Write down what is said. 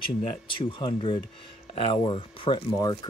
That 200-hour print mark.